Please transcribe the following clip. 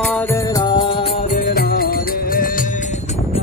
Radhe Radhe Radhe.